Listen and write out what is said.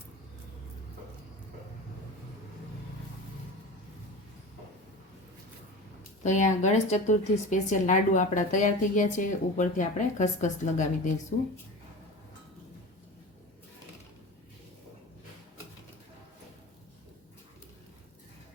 તો અહીંયા ગણેશ ચતુર્થી સ્પેશિયલ લાડુ આપણા તૈયાર થઈ ગયા છે. ઉપરથી આપણે ખસખસ લગાવી દઈશું.